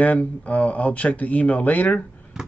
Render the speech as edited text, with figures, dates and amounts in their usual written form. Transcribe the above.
Again, I'll check the email later.